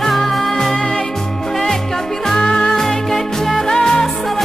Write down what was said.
E capirai che c'era solo.